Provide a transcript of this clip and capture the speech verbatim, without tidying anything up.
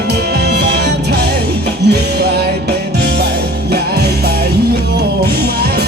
หมดนางฟ้าไทยยืนกลายเป็นไปย้ายไปโยกมา